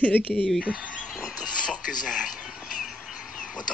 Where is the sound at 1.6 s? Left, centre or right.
Centre.